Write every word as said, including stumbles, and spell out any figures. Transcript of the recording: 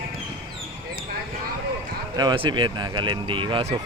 แต่ว่า สิบเอ็ดนะก็เล่นดีกว่าสุ